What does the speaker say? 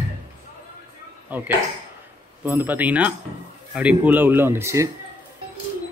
Okay, இப்போ வந்து பார்த்தீங்கன்னா அப்படியே கூலாக உள்ளே வந்துருச்சு.